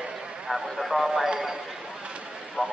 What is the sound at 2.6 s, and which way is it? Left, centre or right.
Speech, right.